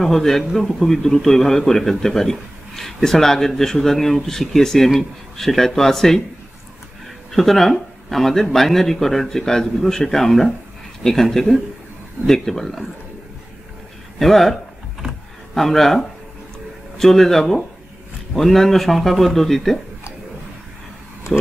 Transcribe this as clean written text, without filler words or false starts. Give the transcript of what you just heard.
সহজে একদম খুবই দ্রুত এভাবে করে ফেলতে পারি। এছাড়া আগের যে সোজা নিয়মটি শিখিয়েছি আমি সেটাই তো আছেই। সুতরাং আমাদের বাইনারি করার যে কাজগুলো সেটা আমরা এখান থেকে দেখতে পারলাম। এবার আমরা চলে যাব অন্যান্য সংখ্যা পদ্ধতিতে। তো